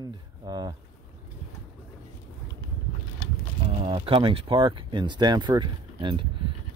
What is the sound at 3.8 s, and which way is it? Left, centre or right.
Speech, centre.